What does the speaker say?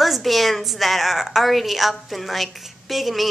Those bands that are already up and like big and